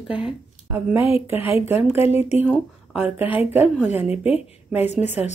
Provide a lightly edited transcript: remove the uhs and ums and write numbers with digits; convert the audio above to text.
है। अब मैं एक कढ़ाई गर्म कर लेती हूँ और कढ़ाई गर्म हो जाने पे मैं इसमें सरसों।